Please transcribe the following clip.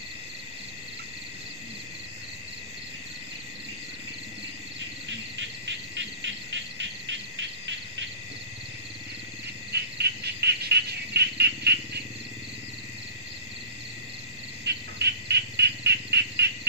(no speech)